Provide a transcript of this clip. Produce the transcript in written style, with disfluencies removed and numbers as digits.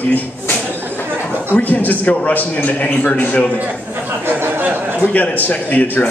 We can't just go rushing into any burning building. We gotta check the address.